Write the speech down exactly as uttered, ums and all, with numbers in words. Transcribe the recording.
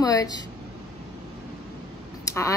Much. I